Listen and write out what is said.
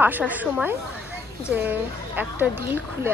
আসার সময় যে একটা ডিল খুলে।